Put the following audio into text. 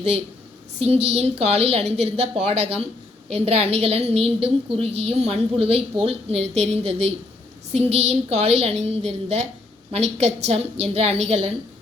சிங்கியின் காலில் அணிந்திருந்த பாடகம் என்ற அணிகலன் நீண்டும் குறுகியும் மண்புழுவைப் போல் தெரிந்தது. சிங்கியின் காலில் அணிந்திருந்த மணிக்கச்சம் என்ற அணிகலன்.